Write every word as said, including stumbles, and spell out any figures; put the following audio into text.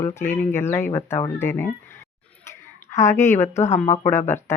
Full cleaning ಎಲ್ಲ ಇವತ್ತು ಅವಳದೇನೆ. ಹಾಗೆ ಇವತ್ತು ಅಮ್ಮ ಕೂಡ ಬರ್ತಾ.